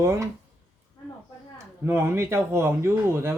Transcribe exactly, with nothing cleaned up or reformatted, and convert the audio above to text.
ง หนองมีเจ้าของอยู่แต่